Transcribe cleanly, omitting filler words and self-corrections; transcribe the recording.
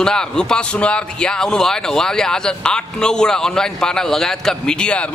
सुनार, रूपा सुनार यहाँ आउनु भएन। उहाँले आज 8-9 वटा अनलाइन पाना लगायतका मिडियाहरू।